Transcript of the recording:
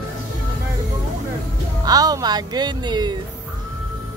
Oh my goodness.